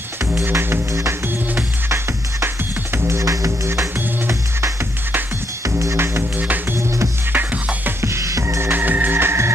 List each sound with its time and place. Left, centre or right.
0.5 s music: right
2.4 s music: right
6.4 s music: right
8.0 s music: right